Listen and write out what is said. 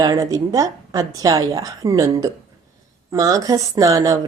ಪುರಾಣದಿಂದ ಅಧ್ಯಾಯ 11, ಮಾಘಸ್ನಾನ.